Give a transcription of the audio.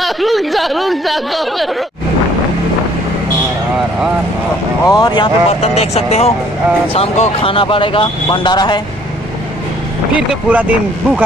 रुक जा, रुक जा। और यहाँ पे बर्तन देख सकते हो, शाम को खाना पड़ेगा, भंडारा है। फिर तो पूरा दिन भूखा।